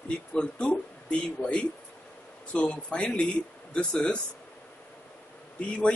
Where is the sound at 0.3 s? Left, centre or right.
Centre.